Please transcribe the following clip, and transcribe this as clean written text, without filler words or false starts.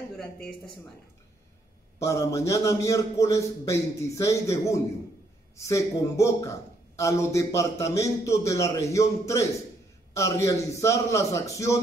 Durante esta semana. Para mañana miércoles 26 de junio se convoca a los departamentos de la región 3 a realizar las acciones.